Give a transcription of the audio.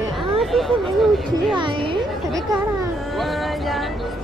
Ah, sí se ve muy chida, ¿eh? Se ve cara. Ah, ya.